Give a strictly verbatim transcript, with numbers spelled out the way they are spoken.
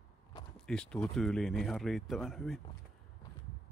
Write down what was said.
Istuu tyyliin ihan riittävän hyvin.